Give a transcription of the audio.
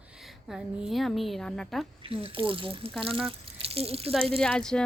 নিয়ে আমি রান্নাটা করব। কেননা একটু দাঁড়িয়ে দাঁড়িয়ে আজ।